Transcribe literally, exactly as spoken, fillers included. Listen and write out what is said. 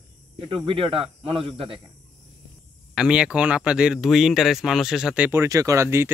একটু ভিডিওটা মনোযোগ দিয়ে দেখেন। আমি এখন আপনাদের দুই ইন্টারেস্ট মানুষের সাথে পরিচয় করা দিতে।